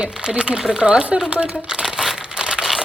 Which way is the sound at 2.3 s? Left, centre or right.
Centre.